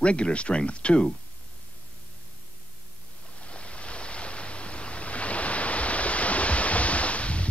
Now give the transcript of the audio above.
Regular strength, too.